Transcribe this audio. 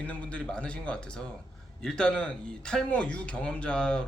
있는 분들이 많으신 것 같아서 일단은 이 탈모 유경험자.